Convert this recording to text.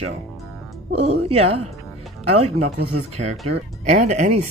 Show. Well, yeah. I like Knuckles' character and any